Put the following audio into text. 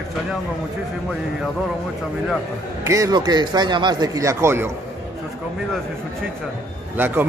Extrañando muchísimo y adoro mucho a mi llaqta. ¿Qué es lo que extraña más de Quillacollo? Sus comidas y su chicha. La comida.